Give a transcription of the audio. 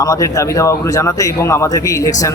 আমাদের দাবি দাওয়াগুলো জানাতে এবং আমাদেরকে ইলেকশন।